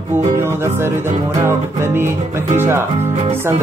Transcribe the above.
Puño de acero y de morado de mi mejilla. Sal.